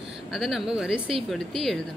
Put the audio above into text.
அதை நம்ம வரிசைப்படுத்தி எழுதணும்.